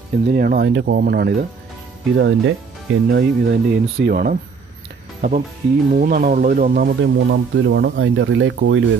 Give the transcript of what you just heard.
എന്തിനാണോ അതിന്റെ കോമൺ ആണിത്. ഇതതിന്റെ NIയും ഇതതിന്റെ NCയുമാണ്. അപ്പം ഈ മൂന്നെണ്ണം ഉള്ളതിൽ ഒന്നാമത്തെയും മൂന്നാമത്തേലുമാണ് അതിന്റെ റിലേ കോയിൽ വരുന്നത്.